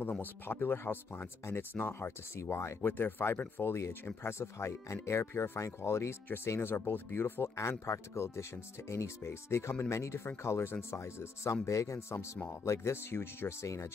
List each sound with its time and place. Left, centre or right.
0.2 s speech: left
2.9 s speech: left
7.8 s speech: left
12.9 s speech: left